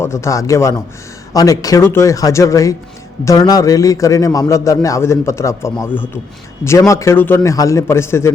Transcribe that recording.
તથા આગેવાનો અને ખેડૂતોએ હાજર રહી ધરણા, રેલી કરીને મામલતદારને આવેદનપત્ર આપવામાં આવ્યું હતું, જેમાં ખેડૂતોની હાલની પરિસ્થિતિ.